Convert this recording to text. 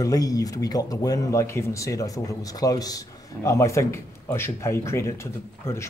Relieved we got the win. Like Kevin said, I thought it was close. I think I should pay credit to the British.